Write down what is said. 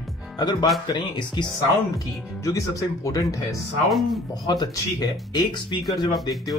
अगर बात करें इसकी साउंड की, जो कि सबसे इंपॉर्टेंट है, साउंड बहुत अच्छी है। एक स्पीकर जब आप देखते हो।